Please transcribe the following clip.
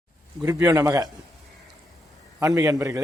குருப்பியோ நமக. ஆன்மீக அன்பர்களே.